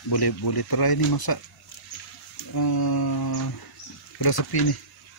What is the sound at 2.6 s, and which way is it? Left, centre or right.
Speech, left.